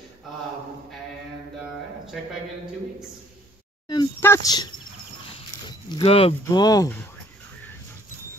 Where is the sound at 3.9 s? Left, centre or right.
Centre.